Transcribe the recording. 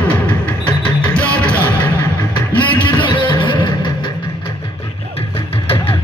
Dokta, likita.